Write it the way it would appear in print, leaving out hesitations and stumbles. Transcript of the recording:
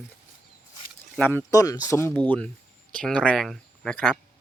ลำต้นสมบูรณ์แข็งแรงนะครับ